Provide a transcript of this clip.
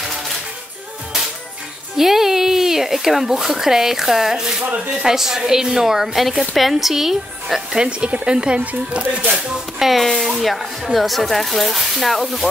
Yay! Ik heb een boek gekregen. Hij is enorm. En ik heb panty. Ik heb een panty. En ja, dat is het eigenlijk. Nou, ook nog.